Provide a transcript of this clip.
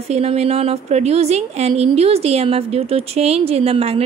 Phenomenon of producing an induced EMF due to change in the magnetic.